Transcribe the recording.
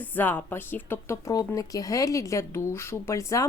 Запахів, тобто пробники, гелі для душу, бальзам.